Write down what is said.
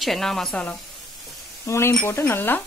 சென்னா மசாலா மூணையும் போட்டு நல்லா.